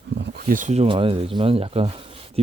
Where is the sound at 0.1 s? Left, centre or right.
Right.